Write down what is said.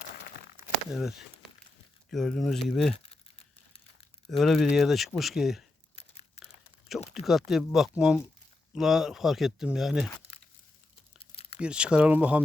Evet. Gördüğünüz gibi öyle bir yerde çıkmış ki çok dikkatli bakmamla fark ettim yani. Bir çıkaralım bakalım.